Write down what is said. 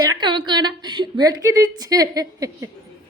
এরকম করে ভেটকি দিচ্ছে।